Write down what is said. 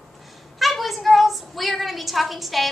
Hi boys and girls, we are going to be talking today